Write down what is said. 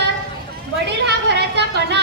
वडील हा घराचा कणा.